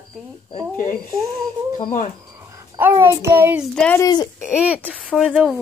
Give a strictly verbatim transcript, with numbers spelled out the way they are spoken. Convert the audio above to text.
Okay, come on. Alright guys, that is it for the